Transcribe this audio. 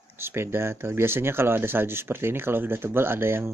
Sepeda atau biasanya kalau ada salju seperti ini, kalau sudah tebal ada yang